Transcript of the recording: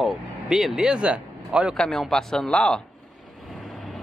Beleza? Olha o caminhão passando lá, ó.